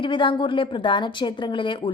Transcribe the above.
തിരുവിതാംകൂറിലെ പ്രധാന ക്ഷേത്രങ്ങളിലെ.